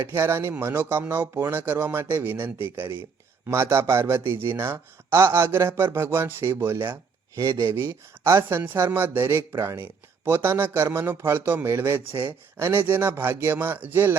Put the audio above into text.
કઠિયારાની મનોકામનાઓ પૂર્ણ કરવા માટે વિનંતી કરી. માતા પાર્વતીજીના આ આગ્રહ પર ભગવાન શિવ બોલ્યા, હે દેવી, આ સંસારમાં દરેક પ્રાણી પોતાના કર્મનું ફળ તો મેળવે જ છે અને જેના ભાગ્યમાં જે